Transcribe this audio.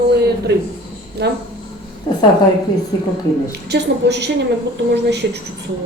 Три. Да? Та сахар стільки кинеш. Чесно, по ощущениям, як будто можна ще чуть-чуть солити.